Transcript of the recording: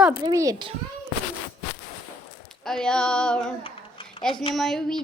Привіт. Я знімаю відео.